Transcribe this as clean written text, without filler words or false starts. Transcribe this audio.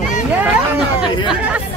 Yeah.